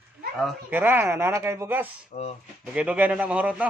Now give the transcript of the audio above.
Ah. Okay ra, nana kay bugas. Oh. Dugay-dugay na na mahurot no.